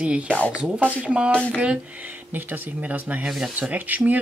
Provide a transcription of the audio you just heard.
Sehe ich ja auch so, was ich malen will. Nicht, dass ich mir das nachher wieder zurecht schmiere.